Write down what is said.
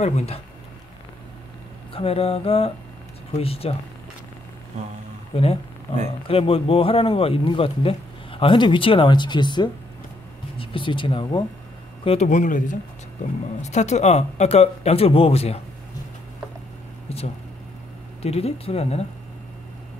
카메라 보인다. 카메라가 보이시죠? 아, 보이나요? 네. 그래 뭐 하라는 거 있는 것 같은데. 아, 현재 위치가 나오네. GPS. GPS 위치 나오고. 그래 또 뭐 눌러야 되죠? 잠깐만. 스타트. 아, 아까 양쪽으로 모아보세요. 그렇죠. 띠리리 소리 안 나나?